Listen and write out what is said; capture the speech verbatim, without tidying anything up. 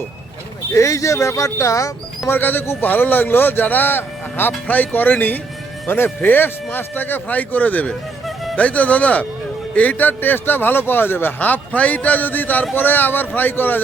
এই যে ব্যাপারটা আমার কাছে খুব ভালো লাগলো, যারা হাফ ফ্রাই করেনি, মানে ফ্রেশ মাছটাকে ফ্রাই করে দেবে, তাই তো দাদা? এইটার টেস্টটা ভালো পাওয়া যাবে। হাফ ফ্রাইটা যদি তারপরে আবার ফ্রাই করা যায়।